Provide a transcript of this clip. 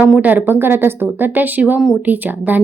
मूठ अर्पण करत असतो, तर त्या शिवमुठीच्या धान्य.